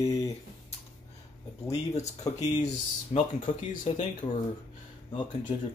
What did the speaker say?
I believe it's cookies, milk and cookies, I think, or milk and ginger.